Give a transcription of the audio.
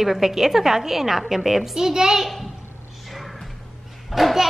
Super picky. It's okay, I'll get you a napkin, babes. You did.